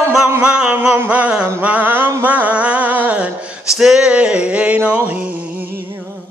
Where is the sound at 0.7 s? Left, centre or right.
Right.